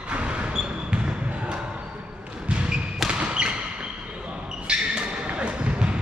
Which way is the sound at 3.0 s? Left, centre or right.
Right.